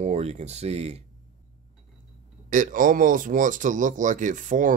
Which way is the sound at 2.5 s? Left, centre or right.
Right.